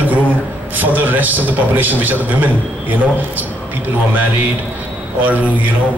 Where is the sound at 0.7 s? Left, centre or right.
Right.